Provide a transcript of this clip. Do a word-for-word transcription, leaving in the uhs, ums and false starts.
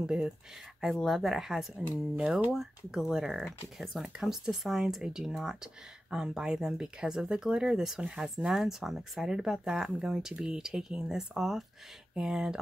Booth. I love that it has no glitter because when it comes to signs, I do not um, buy them because of the glitter. This one has none, so I'm excited about that. I'm going to be taking this off and